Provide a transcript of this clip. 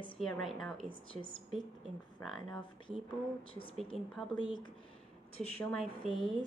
Fear right now is to speak in front of people, to speak in public, to show my face.